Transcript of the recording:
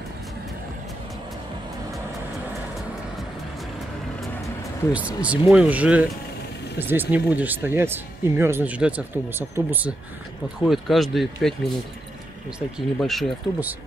То есть зимой уже здесь не будешь стоять и мерзнуть, ждать автобус. Автобусы подходят каждые 5 минут. То есть такие небольшие автобусы.